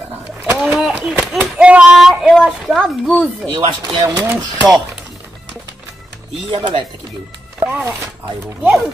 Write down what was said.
Eu acho que é uma blusa. Eu acho que é um short. Ih, a Bebeta que deu. Cara. Aí eu vou.